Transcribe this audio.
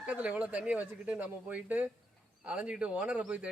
பக்கத்தில் எவ்வளோ தண்ணியை வச்சுக்கிட்டு நம்ம போயிட்டு அலைஞ்சிக்கிட்டு ஓனரை போய்.